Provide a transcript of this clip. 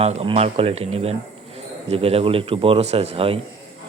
মাল কোয়ালিটি নেবেন, যে বেড়াগুলো একটু বড় সাইজ হয়।